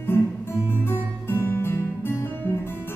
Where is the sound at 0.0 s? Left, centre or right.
Left.